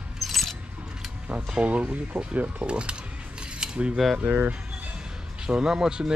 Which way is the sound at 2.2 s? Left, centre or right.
Right.